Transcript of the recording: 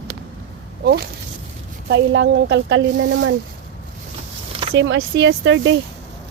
Oh, kailangan kalkalin na naman. Same as yesterday.